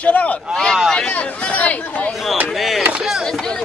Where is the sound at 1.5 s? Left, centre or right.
Left.